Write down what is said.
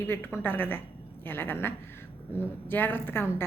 పెట్టుకుంటారు కదా, ఎలాగన్నా జాగ్రత్తగా ఉంటారు.